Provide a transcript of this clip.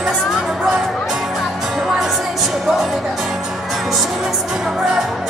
Messing with no brother. Nobody saying she a gold digger, but she ain't messing with no brother.